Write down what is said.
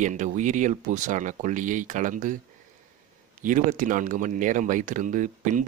என்ற உயிரியல் பூசான கொல்லியை கலந்து 24 மணி நேரம் வைத்திருந்து பின்பு.